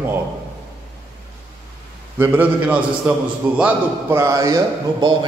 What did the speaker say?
Imóvel. Lembrando que nós estamos do lado praia, no balneário.